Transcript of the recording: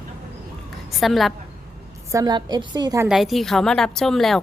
สำหรับ FC ท่านใดที่เขามารับชมแล้ว